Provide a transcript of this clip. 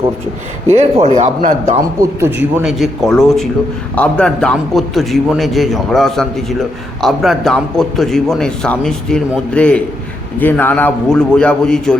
করছে। এর ফলে আপনার দাম্পত্য জীবনে যে কলহ ছিল, আপনার দাম্পত্য জীবনে যে ঝগড়া অশান্তি ছিল, আপনার দাম্পত্য জীবনে স্বামী স্ত্রীর মধ্যে যে নানা ভুল বোঝাবুঝি চল।